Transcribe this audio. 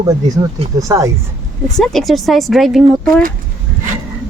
But it's not exercise. It's not exercise driving motor.